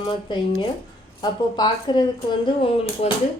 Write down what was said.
தைங்க. அப்போது பார்க்குறதுக்கு வந்து உங்களுக்கு வந்து.